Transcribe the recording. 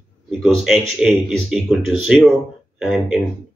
because HA is equal to 0, and in